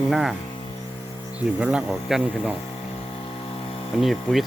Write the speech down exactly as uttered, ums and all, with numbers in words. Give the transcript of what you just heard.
หน้า สิ่งกำลังออกจันทร์พี่น้อง อันนี้ปุ๋ย